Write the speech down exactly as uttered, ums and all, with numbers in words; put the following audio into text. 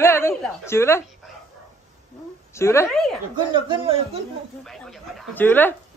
เลยชื่อเลย ชื่อเลย อย่าขึ้นอย่าขึ้นอย่าขึ้น ชื่อเลย.